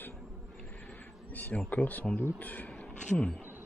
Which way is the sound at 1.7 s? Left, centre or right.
Left.